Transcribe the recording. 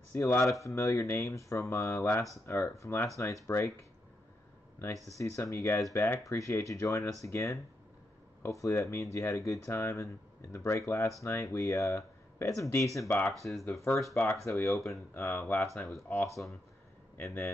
See a lot of familiar names from last night's break. Nice to see some of you guys back. Appreciate you joining us again. Hopefully that means you had a good time in the break last night. We had some decent boxes. The first box that we opened last night was awesome, and then